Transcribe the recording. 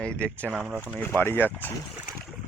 এই দেখছেন আমরা এখন এই বাড়ি যাচ্ছি।